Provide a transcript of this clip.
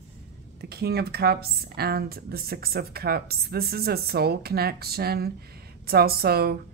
The King of Cups and the Six of Cups. This is a soul connection. It's also